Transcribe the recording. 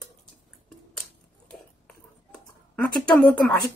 직접 먹으니까 맛있.